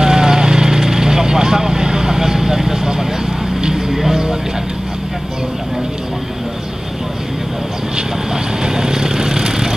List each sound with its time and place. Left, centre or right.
0.0 s vehicle: centre
3.6 s music: centre
8.6 s vehicle: right